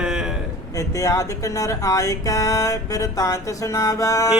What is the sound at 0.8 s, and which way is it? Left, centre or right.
Speech, left.